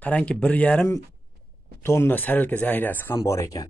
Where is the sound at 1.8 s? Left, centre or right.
Left.